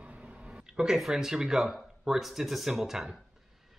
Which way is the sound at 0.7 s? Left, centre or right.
Centre.